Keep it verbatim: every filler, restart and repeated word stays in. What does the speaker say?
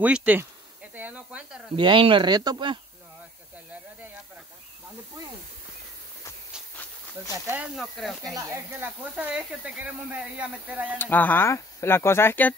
Fuiste. Este ya no cuenta, René. Bien, no es reto, pues. No, es que el era de allá para acá. Dale, pues. Porque ustedes no creo que, es que la, es que la cosa es que te queremos ir a meter allá en el... Ajá, la cosa es que